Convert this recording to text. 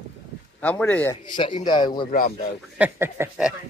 And we're here, sitting down with Rambo.